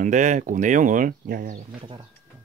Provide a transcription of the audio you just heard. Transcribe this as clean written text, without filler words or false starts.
그 내용을 야야야 내려가라.